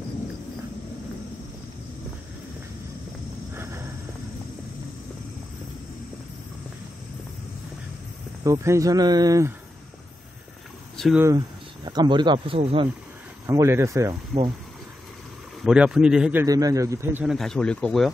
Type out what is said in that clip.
요 펜션은 지금 약간 머리가 아파서 우선 단골 내렸어요. 뭐 머리 아픈 일이 해결되면 여기 펜션은 다시 올릴 거고요.